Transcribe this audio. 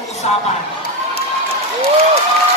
Usapan.